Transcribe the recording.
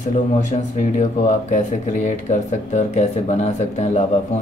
Slow motions video को आप कैसे क्रिएट कर सकते हैं और कैसे बना सकते हैं लावा फ़ोन।